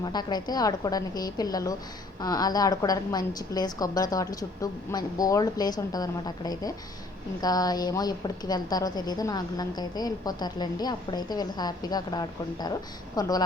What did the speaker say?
అక్కడైతే ఆడుకోవడానికి పిల్లలు అలా ఆడుకోవడానికి మంచి ప్లేస్, కొబ్బరి తోటల చుట్టూ బోల్డ్ ప్లేస్ ఉంటుంది అనమాట అక్కడైతే. ఇంకా ఏమో ఎప్పటికి వెళ్తారో తెలియదు, నాగులంక అయితే వెళ్ళిపోతారులేండి. అప్పుడైతే వీళ్ళు హ్యాపీగా అక్కడ ఆడుకుంటారు కొన్ని రోజులు.